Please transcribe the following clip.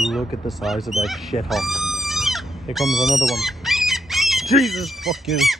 Look at the size of that shithawk. Here comes another one. Jesus, fuck you.